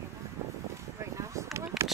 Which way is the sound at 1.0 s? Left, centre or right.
Right.